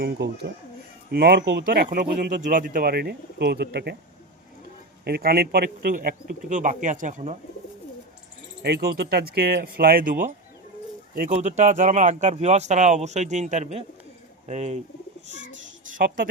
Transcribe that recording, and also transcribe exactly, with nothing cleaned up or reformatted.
কবুতর, নর কবুতর, এখনও পর্যন্ত জোড়া দিতে পারিনি কবুতরটাকে। এই কানের পর একটু একটু একটু বাকি আছে এখনও। এই কবুতরটা আজকে ফ্লাই দেবো। এই কবুতরটা যারা আমার আগকার ভিউয়ার্স তারা অবশ্যই চিনতে পারবে। এই সপ্তাহ।